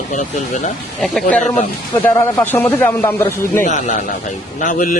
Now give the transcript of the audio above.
করা চলবে না। 1,13,000-র মধ্যে, 13,500-র মধ্যে তেমন দাম দরের সুযোগ নেই। না না না ভাই, না বললে।